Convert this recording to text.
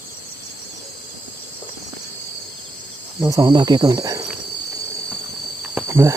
എന്തോ സൗണ്ടൊക്കെ കേൾക്കുന്നുണ്ട്. നമ്മൾ.